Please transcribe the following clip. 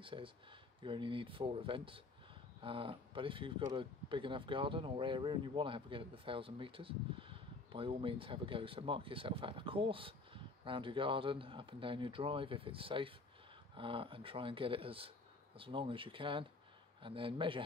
Says you only need 4 events, but if you've got a big enough garden or area and you want to have a go at the 1,000 metres, by all means have a go. So mark yourself out a course round your garden, up and down your drive if it's safe, and try and get it as long as you can, and then measure.